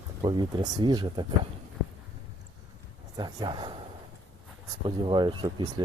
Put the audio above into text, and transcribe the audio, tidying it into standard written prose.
Повітря свіже таке. Так, я сподіваюся, що після.